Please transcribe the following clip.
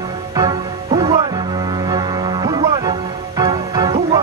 Who run it? Who run it? Who run